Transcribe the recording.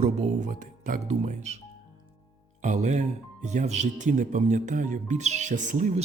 Випробовувати, так думаєш. Але я в житті не пам'ятаю більш щасливих.